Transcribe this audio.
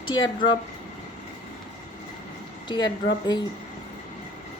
Tear drop এই।